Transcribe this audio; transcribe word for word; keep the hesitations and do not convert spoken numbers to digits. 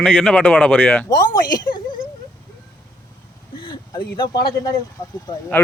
இன்னைக்கு என்ன பாட்டு பாட போறிய? வாங்கோய். அதுக்கு இதை பாட சொன்னாலே சூப்பரா.